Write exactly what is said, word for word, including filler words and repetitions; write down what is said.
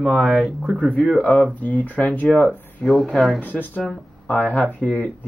My quick review of the Trangia fuel carrying system. I have here